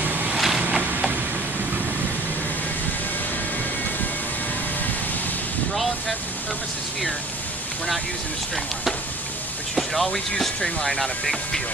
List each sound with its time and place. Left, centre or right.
0.0 s vehicle: right
0.3 s vehicle: centre
9.8 s speech: centre